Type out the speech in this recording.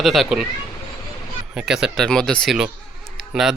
থাকুন, ক্যাসেটটার মধ্যে ছিল না।